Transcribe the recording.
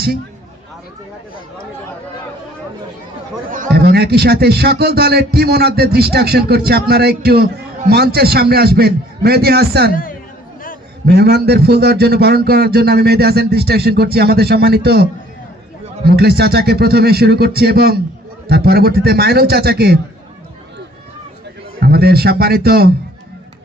এবং একই সাথে সকল দলের টিম ওনারদের দৃষ্টি আকর্ষণ করছি, আপনারা একটু মঞ্চের সামনে আসবেন। মেহেদী হাসান, মেহমানদের ফুল দেওয়ার জন্য, বরণ করার জন্য আমি মেহেদী হাসান দৃষ্টি আকর্ষণ করছি। আমাদের সম্মানিত মুখলেশ চাচাকে প্রথমে শুরু করছি এবং তার পরবর্তীতে মাইনুল চাচাকে, আমাদের সম্মানিত।